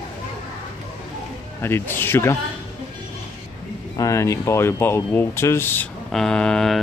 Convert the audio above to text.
Added sugar. And you can buy your bottled waters.